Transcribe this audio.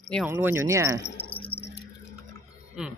นี่ของนวลอยู่เนี่ย